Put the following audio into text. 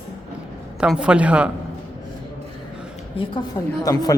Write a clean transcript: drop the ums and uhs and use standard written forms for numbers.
Там фольга. Яка фольга? Там фольга.